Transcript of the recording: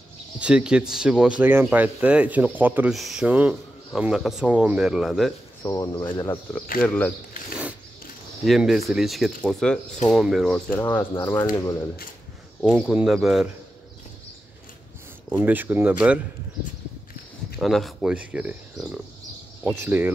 Ichi ketishni boshlagan paytda ichini qotirish uchun mana bunaqa somon beriladi. Somonni maydalab turib beriladi. Yem bersanglar ichi ketib qolsa, somon berib yuborsanglar hammasi normalniy bo'ladi. 10 kunda bir, 15 kunda bir ana qilib qo'yish kerak. Ochlik.